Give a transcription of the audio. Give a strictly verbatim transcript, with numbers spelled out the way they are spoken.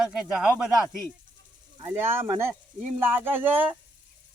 કે જાઓ બધા હાથી. અલ્યા, મને એમ લાગે છે.